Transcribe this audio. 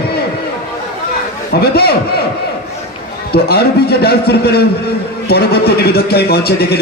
হবে তো? তো আরবি যে ডান্স শুরু করে পরবর্তী নিবেদককে আমি মঞ্চে ডেকে।